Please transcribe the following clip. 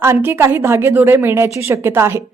आणखी काही धागेदोरे मिळण्याची शक्यता आहे.